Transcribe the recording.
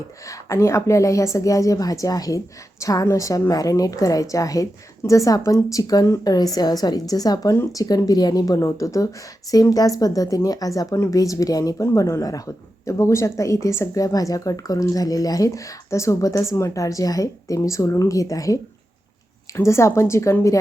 आणि आपल्याला ह्या सगळ्या ज्या भाज्या आहेत छान अशा मॅरिनेट करायच्या आहेत. जसं आपण चिकन बिर्याणी बनवतो तो सेम त्याच पद्धतीने आज आपण व्हेज बिर्याणी पण बनवणार आहोत. तर बघू शकता इथे सगळ्या भाज्या कट करून झालेल्या आहेत. तर सोबतच मटार जे आहे ते मी सोलून घेत आहे. जसं आपण चिकन बिर्याणी.